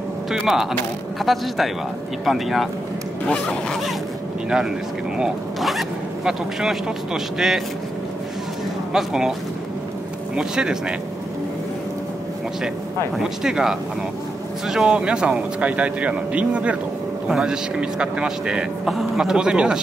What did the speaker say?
という、まあ、形自体は一般的なボストンになるんですけども、まあ、特徴の一つとして、まずこの持ち手ですね。持ち手。持ち手が通常皆さんお使いいただいているリングベルトと同じ仕組み使ってまして、まあ、当然皆さん。